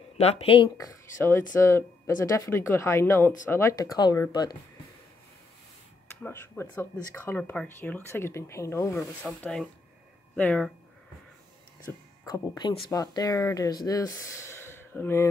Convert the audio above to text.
Not pink, so it's a definitely good high notes. I like the color, but I'm not sure what's up this color part here. Looks like it's been painted over with something. There. There's a couple paint spot there. There's this. I mean,